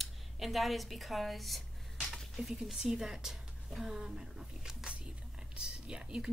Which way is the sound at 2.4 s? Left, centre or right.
Centre.